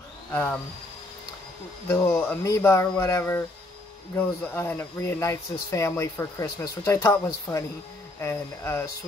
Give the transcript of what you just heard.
The little amoeba or whatever goes and reunites his family for Christmas, which I thought was funny and